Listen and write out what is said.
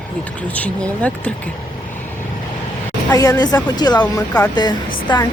Відключення електрики. А я не захотіла вмикати.